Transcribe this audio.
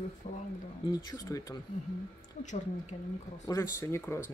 Фланг, да. Не чувствует он. Угу. Ну, черненькие они, некроз. Уже все, некрозные.